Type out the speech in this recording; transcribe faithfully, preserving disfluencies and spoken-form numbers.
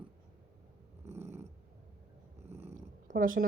পড়াশোনা।